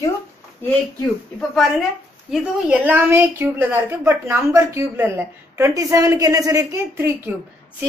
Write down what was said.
Cube A cube. இப்போ பாருங்க, இதுவும் எல்லாமே கியூப்ல தான் இருக்கு, பட் நம்பர் கியூப்ல இல்லை. 27க்கு என்ன சொல்லியிருக்கேன்? 3 கியூப்.